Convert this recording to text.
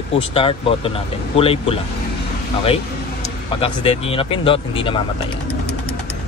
Push start button natin, kulay pula. Okay? Pag aksidente nyo napindot, hindi na mamatayan.